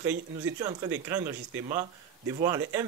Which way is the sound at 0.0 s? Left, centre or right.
Centre.